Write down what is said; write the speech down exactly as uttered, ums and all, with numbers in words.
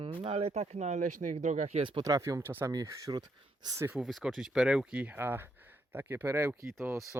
No ale tak na leśnych drogach jest, potrafią czasami wśród syfu wyskoczyć perełki, a takie perełki to są.